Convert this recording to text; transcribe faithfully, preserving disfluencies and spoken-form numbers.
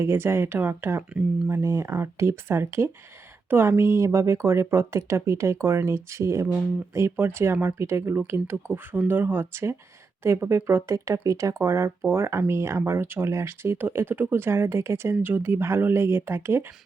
লেগে যায়, এটাও একটা মানে টিপস আর কি। তো আমি এভাবে করে প্রত্যেকটা পিঠাই করে নিচ্ছি এবং এই পর্যায়ে আমার পিঠাগুলো কিন্তু খুব সুন্দর হচ্ছে। তো এভাবে প্রত্যেকটা পিঠা করার পর আমি আবারও চলে আসছি। তো এতটুকু যারা দেখেছেন, যদি ভালো লেগে থাকে।